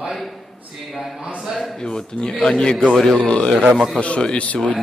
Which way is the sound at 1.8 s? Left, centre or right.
Left.